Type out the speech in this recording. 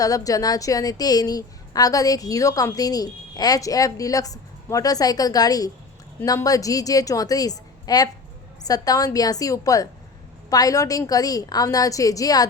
તરફ જનાર છે અને તેની આગળ એક હીરો કંપનીની HF deluxe motorcycle ગાડી number GJ 34 F 5782 ઉપર પાયલોટિંગ કરી આવનાર છે. જે.